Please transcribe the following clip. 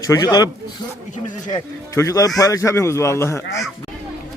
Çocukları İkimizi şey. Çocukları paylaşamıyoruz vallahi.